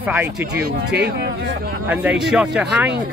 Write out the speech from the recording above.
Fighter duty, and they shot a Heinkel.